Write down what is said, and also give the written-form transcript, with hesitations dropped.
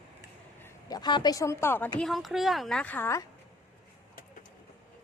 เดี๋ยวพาไปชมต่อกันที่ห้องเครื่องนะคะ